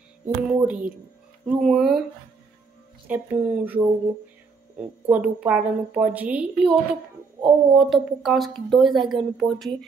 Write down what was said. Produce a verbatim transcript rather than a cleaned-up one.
e Murilo. Luan é para um jogo quando o cara não pode ir e outro ou outra por causa que dois zagueiros não pode ir.